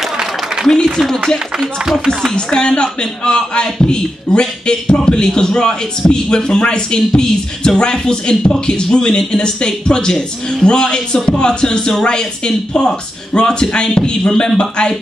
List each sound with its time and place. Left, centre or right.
1.0 s speech: centre
1.6 s speech: centre
2.6 s a man's voice: left